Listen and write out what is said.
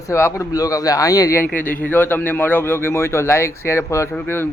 આપણો બ્લોગ આપણે અહીંયા જ એન્ડ કરી દઈશું. જો તમને મારો બ્લોગ ગમ્યો હોય તો like, share, follow શરૂ કર્યું.